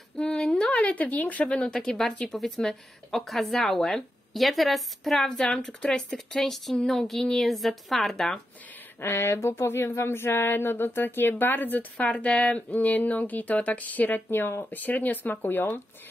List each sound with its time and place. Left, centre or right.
0.2 s a sound: centre
1.5 s a woman's voice: centre
9.0 s speech: left
12.1 s speech: left